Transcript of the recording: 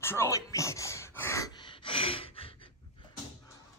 Trolling me.